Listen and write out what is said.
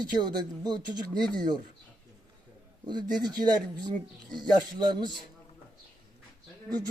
Ki o da bu çocuk ne diyor? O da dedi kiler bizim yaşlılarımız. Bu.